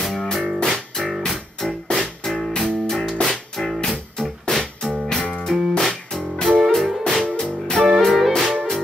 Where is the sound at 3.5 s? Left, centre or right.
Centre.